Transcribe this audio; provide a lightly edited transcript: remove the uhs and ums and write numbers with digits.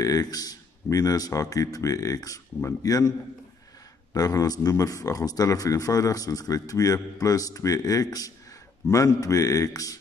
X minus hakkie 2x min 1. Nou gaan ons noemer, ons teller vereenvoudig, so ons kry 2 plus 2x min 2x.